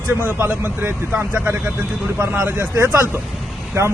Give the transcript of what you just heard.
पालकमंत्री आहेत, तिथं आमच्या कार्यकर्त्यांची थोडीफार नाराजी असते, हे चालतं. त्यामुळे.